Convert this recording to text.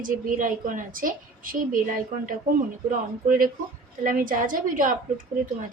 যে bell icon আছে সেই বেল আইকনটাকেও মনে করে অন করে রেখো, তাহলে আমি যা যা ভিডিও আপলোড করে তোমাদের।